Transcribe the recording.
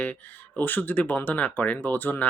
ওষুধ যদি বন্ধ না করেন বা ওজন না